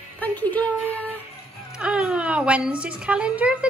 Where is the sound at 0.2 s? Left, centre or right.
Left.